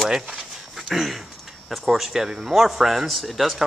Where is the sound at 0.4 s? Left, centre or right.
Centre.